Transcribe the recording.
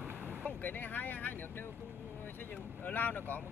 Không, cái này hai nước đều cùng xây dựng. Ở Lào nó có một.